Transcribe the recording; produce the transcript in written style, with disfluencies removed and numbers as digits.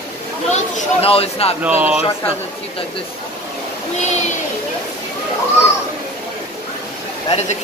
No, it's a shark. No, it's not. because the shark No, it's not. has its teeth like this. Wait. That is a.